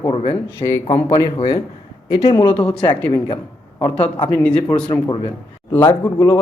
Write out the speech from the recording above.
করবেন সেই কোম্পানির হয়ে, এটাই মূলত হচ্ছে অ্যাক্টিভ ইনকাম। অর্থাৎ আপনি নিজে পরিশ্রম করবেন। Live good global.